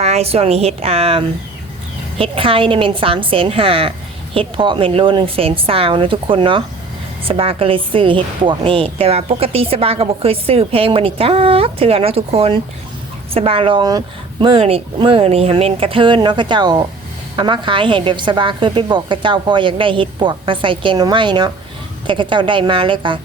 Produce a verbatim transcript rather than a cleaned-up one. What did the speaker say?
ายช่วงนี้เฮ็ดอ่า เฮ็ดไข่เนี่ยแม่นสามแสนห้าเฮ็ดเพาะแม่นโลหนึ่งแสนซาวเนาะทุกคนเนาะ สบาก็เลยซื้อเฮ็ดปวกนี่ แต่ว่าปกติสบาก็บ่เคยซื้อแพงบ่นี่จักเทื่อเนาะทุกคน สบาลองมื้อนี่มื้อนี่ให้แม่นกระเทินเนาะเขาเจ้าเอามาขายให้แบบสบาเคยไปบอกเขาเจ้าพออยากได้เฮ็ดปวกมาใส่แกงหน่อไม้เนาะแต่เขาเจ้าได้มาแล้วก็